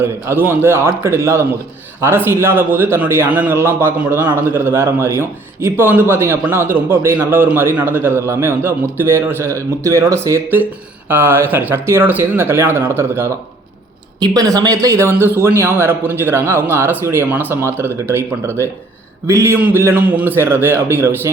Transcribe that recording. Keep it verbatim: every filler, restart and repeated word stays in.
அதுவும் வந்து ஆட்கள் இல்லாத போது, அரசு இல்லாத போது தன்னுடைய அண்ணன்கள்லாம் பார்க்கும்போது தான் நடந்துக்கிறது வேறு மாதிரியும், இப்போ வந்து பார்த்திங்க அப்படின்னா வந்து ரொம்ப அப்படியே நல்ல ஒரு மாதிரி நடந்துக்கிறது எல்லாமே வந்து முத்துவேரோட முத்துவேரோட சேர்த்து, சாரி சக்திவேரோட சேர்த்து இந்த கல்யாணத்தை நடத்துறதுக்காக தான். இப்போ இந்த சமயத்தில் இதை வந்து சுகன்யாவும் வேற புரிஞ்சுக்கிறாங்க. அவங்க அரசியுடைய மனசை மாற்றுறதுக்கு ட்ரை பண்ணுறது, வில்லியும் வில்லனும் ஒன்று சேர்றது அப்படிங்கிற விஷயம்.